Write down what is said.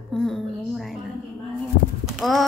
Mumurahin lang. Oh.